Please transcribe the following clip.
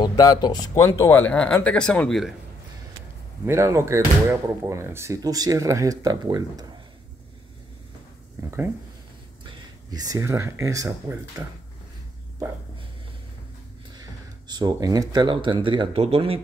Los datos, ¿cuánto vale? Ah, antes que se me olvide. Mira lo que te voy a proponer. Si tú cierras esta puerta, ¿ok? Y cierras esa puerta. So, en este lado tendría dos dormitorios.